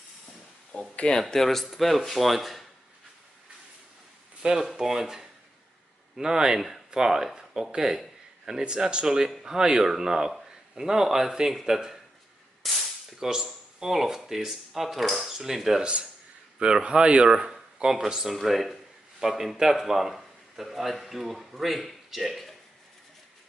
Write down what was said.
Okay, and there is 12.95. Okay, and it's actually higher now. And now I think that because all of these other cylinders were higher compression rate, but in that one that I do recheck.